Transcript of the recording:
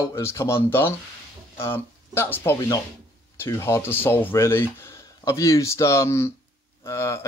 Has come undone. That's probably not too hard to solve really. I've used a